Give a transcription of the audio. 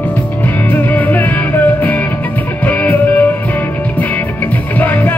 To remember a love like